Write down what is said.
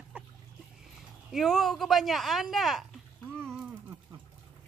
Yuk, kebanyakan ndak?